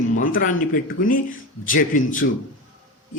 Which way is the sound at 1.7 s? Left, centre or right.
Left.